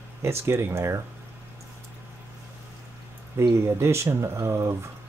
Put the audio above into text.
It's getting there. The addition of